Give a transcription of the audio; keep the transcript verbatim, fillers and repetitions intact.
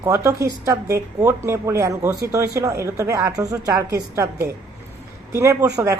কত খ্রিস্টাব্দে code Napoleon ঘোষিত হয়েছিল? এর উত্তর হবে আঠারোশো চার খ্রিস্টাব্দে। তিনের প্রশ্ন দেখো।